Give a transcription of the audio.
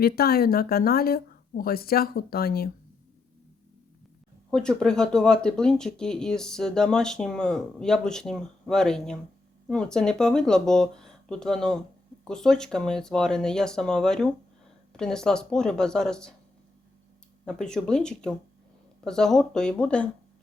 Вітаю на каналі "У гостях у Тані". Хочу приготувати блинчики із домашнім яблучним варенням. Ну, це не повидло, бо тут воно кусочками зварене. Я сама варю, принесла з погреба, зараз напечу блинчиків, позагортую, і буде.